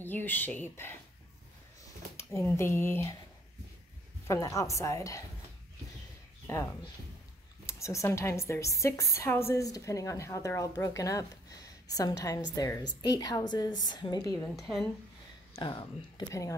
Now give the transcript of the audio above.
U shape from the outside. So sometimes there's 6 houses, depending on how they're all broken up. Sometimes there's 8 houses, maybe even 10, depending on.